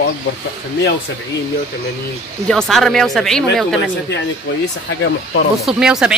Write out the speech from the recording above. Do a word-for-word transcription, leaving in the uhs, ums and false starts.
أكبر تحفة مية وسبعين مية وتمانين. دي أسعار مية وسبعين ومية وتمانين. يعني كويسة، حاجة محترمه. بصوا ب مية وسبعين.